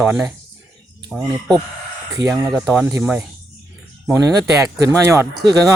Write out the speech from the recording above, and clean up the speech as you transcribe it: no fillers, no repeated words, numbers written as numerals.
อนเลย ตอนนี้ปุ๊บเคียงแล้วก็ตอนถิ่มไว้ หม่องนี้ก็แตกขึ้นมายอดคือกัน